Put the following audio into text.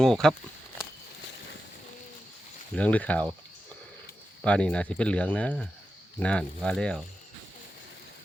โง่ครับ เหลืองหรือขาว ปลานี่นะสิเป็นเหลืองนะ นั่นว่าแล้ว